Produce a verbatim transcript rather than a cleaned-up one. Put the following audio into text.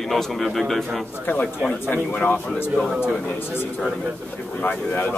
You know it's gonna be a big day for him. It's kind of like twenty ten, you went off in this building too in the A C C tournament. Did it remind you of that at all?